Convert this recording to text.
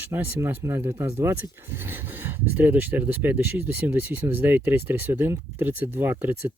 16, 17, 17, 19, 20, 23, 24, 25, 26, 27, 28, 29, 30, 31, 32, 33.